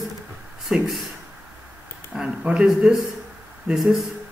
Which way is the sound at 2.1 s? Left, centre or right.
Centre.